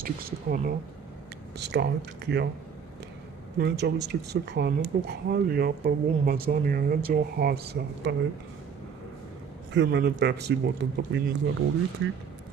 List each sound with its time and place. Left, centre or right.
0.0 s speech: right
3.5 s speech: right
9.8 s speech: right